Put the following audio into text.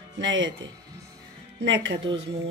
Ne jede. Nekad uzmu.